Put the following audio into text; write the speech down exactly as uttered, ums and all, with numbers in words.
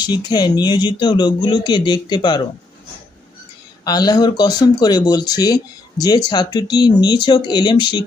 শিক্ষায় নিয়োজিত লোকগুলোকে দেখতে পারো। আল্লাহর কসম করে বলছি, যে ছাত্রটি নিছক এলেম।